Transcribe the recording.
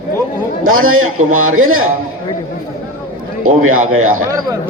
दादा या. कुमार गेले. वो भी आ गया है.